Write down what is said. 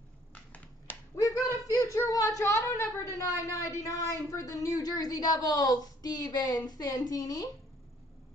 We've got a Future Watch auto number to 999 for the New Jersey Devils, Steven Santini.